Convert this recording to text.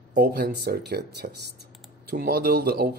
Open circuit test. To model the open